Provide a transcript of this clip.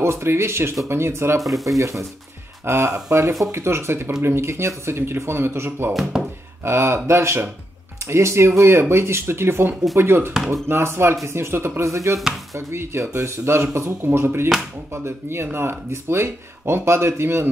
Острые вещи, чтобы они царапали поверхность. По олеофобке тоже, кстати, проблем никаких нет, с этим телефоном я тоже плавал. Дальше. Если вы боитесь, что телефон упадет вот на асфальте, с ним что-то произойдет, как видите, то есть даже по звуку можно определить, он падает не на дисплей, он падает именно